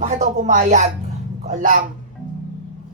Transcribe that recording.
Bakit ako pumayag? Hindi ko alam.